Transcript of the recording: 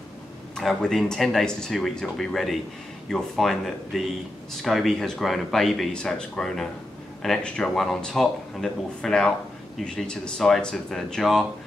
Within 10 days to 2 weeks it will be ready. You'll find that the SCOBY has grown a baby, so it's grown an extra one on top, and it will fill out usually to the sides of the jar.